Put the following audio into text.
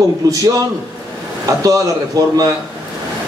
Conclusión a toda la reforma.